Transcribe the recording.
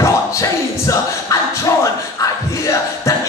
Brought James and John. I hear that.